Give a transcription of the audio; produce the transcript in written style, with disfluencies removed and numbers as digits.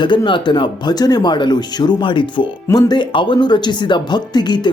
ಜಗನ್ನಾಥನ ಭಜನೆ ಮಾಡಲು ಶುರು ಮಾಡಿದ್ವು. ಮುಂದೆ ಅವನು ರಚಿಸಿದ ಭಕ್ತಿಗೀತೆ.